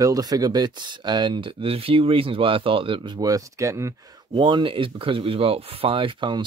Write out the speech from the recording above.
Build-A-Figure bits, and there's a few reasons why I thought that it was worth getting. One is because it was about £5.